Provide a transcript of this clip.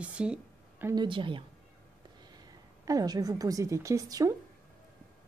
Ici, elle ne dit rien. Alors, je vais vous poser des questions.